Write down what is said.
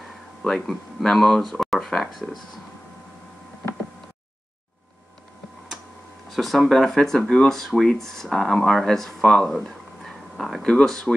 like memos or faxes. So some benefits of Google Suites are as followed. Google